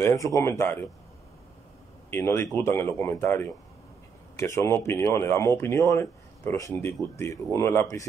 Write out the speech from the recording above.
Dejen su comentario y no discutan en los comentarios, que son opiniones. Damos opiniones, pero sin discutir. Uno es lápiz.